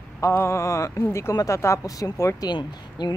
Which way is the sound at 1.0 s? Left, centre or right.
Left.